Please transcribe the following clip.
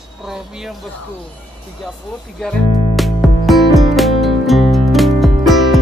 Premium bosku, 33.000.